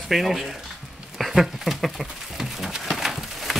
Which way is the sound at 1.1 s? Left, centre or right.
Centre.